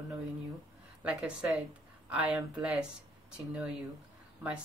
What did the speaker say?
Knowing you. Like I said, I am blessed to know you. My